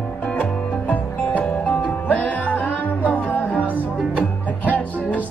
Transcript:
Well, I'm gonna hustle to catch this.